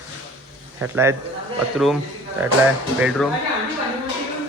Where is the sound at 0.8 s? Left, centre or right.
Centre.